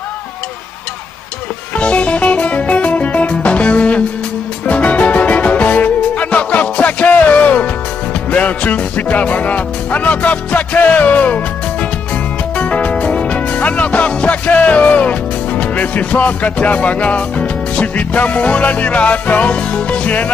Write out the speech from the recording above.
Anao kafitsakeo le antsoko fitiavagna, anao kafitsakeo, anao kafitsakeo le fifankatiavagna, tsy vita mora ny raha atao fiaina.